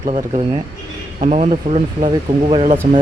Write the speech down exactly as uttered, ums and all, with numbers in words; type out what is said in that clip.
தான் இருக்குதுங்க. நம்ம வந்து ஃபுல் அண்ட் ஃபுல்லாகவே கொங்கு வேளாளர் சமுதாய.